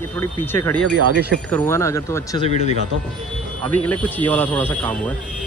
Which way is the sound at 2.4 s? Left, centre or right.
Left.